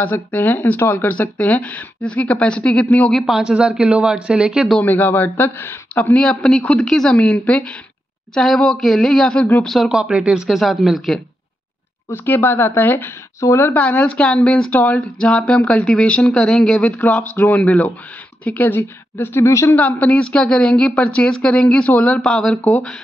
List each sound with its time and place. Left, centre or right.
0.0 s a woman's voice: left
3.1 s speech: centre
3.3 s speech: centre
4.8 s a woman's voice: left
6.1 s speech: centre
9.8 s speech: centre
12.1 s a woman's voice: left
13.7 s a woman's voice: centre; by 19.7 s left
19.7 s speech: centre